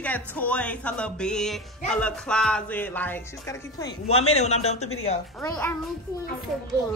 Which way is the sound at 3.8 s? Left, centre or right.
Left.